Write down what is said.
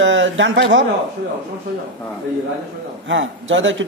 ডান পায়ে ভর। হ্যাঁ জয়দা একটু।